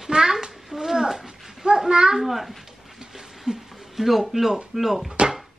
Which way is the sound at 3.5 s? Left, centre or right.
Right.